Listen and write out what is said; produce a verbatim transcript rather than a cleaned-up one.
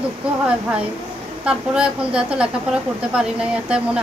দুঃখ হয় ভাই। তারপরে এখন যেহেতু লেখাপড়া করতে পারি নাই, এত মনে।